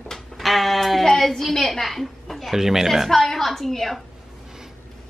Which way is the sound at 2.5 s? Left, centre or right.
Centre.